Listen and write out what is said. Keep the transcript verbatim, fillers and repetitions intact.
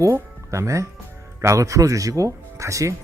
그 다음에 락을 풀어주시고 다시.